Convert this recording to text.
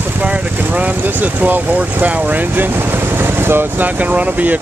The fire that can run. This is a 12 horsepower engine, so it's not going to run a vehicle.